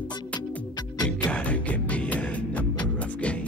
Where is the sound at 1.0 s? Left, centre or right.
Left.